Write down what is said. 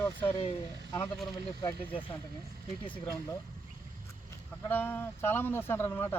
ఒకసారి అనంతపురం వెళ్ళి ప్రాక్టీస్ చేస్తా ఉంటాను పీటీసీ గ్రౌండ్లో. అక్కడ చాలామంది వస్తుంటారు అనమాట.